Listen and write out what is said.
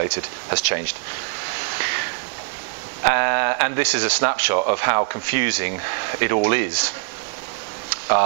Has changed. And this is a snapshot of how confusing it all is.